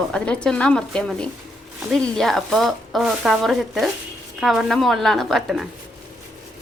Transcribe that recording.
അതിൽ വെച്ചൊന്ന് അമർത്തിയാൽ മതി. അതില്ല, അപ്പോൾ കവർ വെച്ചിട്ട് കവറിന്റെ മുകളിലാണ് പറ്റണത്.